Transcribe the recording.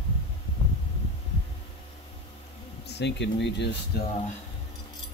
I'm thinking we just